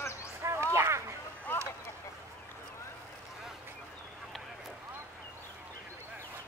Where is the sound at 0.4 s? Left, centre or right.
Right.